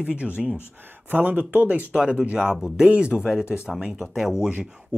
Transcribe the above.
Videozinhos falando toda a história do diabo, desde o Velho Testamento até hoje, o